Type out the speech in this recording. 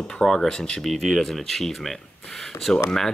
Progress and should be viewed as an achievement. So imagine.